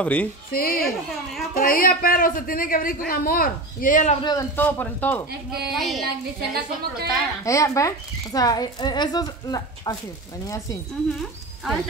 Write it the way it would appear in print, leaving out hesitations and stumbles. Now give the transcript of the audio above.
Abrí. Sí, traía, pero se tiene que abrir con amor. Y ella la abrió del todo por el todo. Es que la Griselda como que... Ella, ¿ve? O sea, eso es así, venía así. Sí.